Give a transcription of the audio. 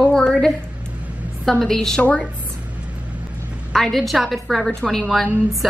Forward some of these shorts. I did shop at Forever 21, so.